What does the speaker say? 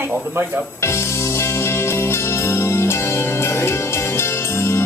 Hold the mic up. Ready?